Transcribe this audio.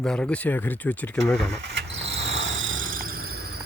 വിറക് ശേഖരിച്ചു വെച്ചിരിക്കുന്നത് കാണാം.